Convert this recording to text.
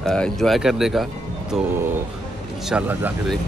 Enjoy करने का। तो इंशाल्लाह जाके देख।